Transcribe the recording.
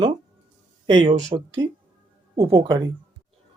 এই ঔষধটি উপকারী।